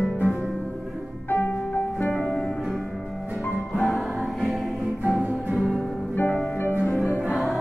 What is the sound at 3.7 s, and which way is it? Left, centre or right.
Music, centre.